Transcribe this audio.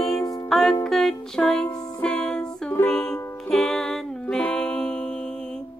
These are good choices we can make.